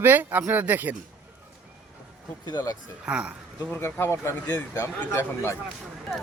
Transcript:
আপনারা দেখেন। খুব খিদা লাগছে। হ্যাঁ, দুপুরকার খাবারটা আমি দিয়ে দিতাম, কিন্তু এখন নাই।